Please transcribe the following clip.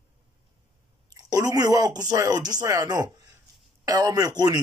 Olúmúyìwá Òdúsànyà náà, ẹ ọmọ Èkó ni.